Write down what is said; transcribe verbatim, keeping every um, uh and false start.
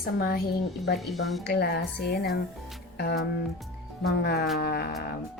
Samahing iba't ibang klase ng um, mga.